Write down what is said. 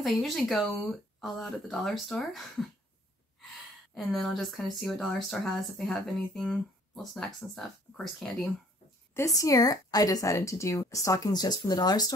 I usually go all out at the dollar store and then I'll just kind of see what dollar store has, if they have anything, little snacks and stuff. Of course, candy. This year, I decided to do stockings just from the dollar store.